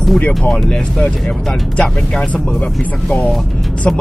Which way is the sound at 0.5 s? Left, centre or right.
Centre.